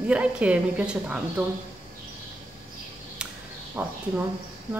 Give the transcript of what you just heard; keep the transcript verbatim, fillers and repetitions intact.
Direi che mi piace tanto. Ottimo.